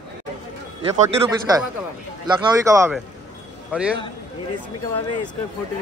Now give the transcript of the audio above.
ये 40 रुपीज़ का है, लखनवी कबाब है. और ये? ये रेशमी कबाब है, इसको 40.